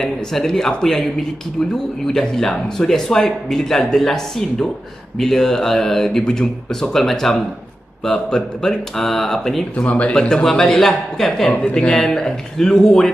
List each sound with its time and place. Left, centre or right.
0.0 s speech: centre
2.0 s speech: centre
9.8 s speech: left; by 11.4 s centre
11.4 s speech: left